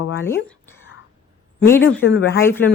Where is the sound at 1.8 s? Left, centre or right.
Left.